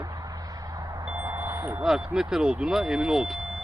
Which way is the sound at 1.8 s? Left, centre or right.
Centre.